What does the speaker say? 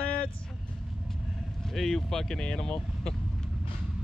Lance! Hey, you fucking animal.